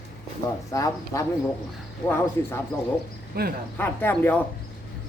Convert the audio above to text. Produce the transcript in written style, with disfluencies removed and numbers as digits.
ว่า3316ว่าเขาซื้อ326 พลาดแต้มเดียว